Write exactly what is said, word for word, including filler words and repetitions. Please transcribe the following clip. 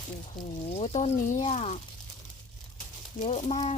โอ้โห ต้นนี้อ่ะ เยอะมาก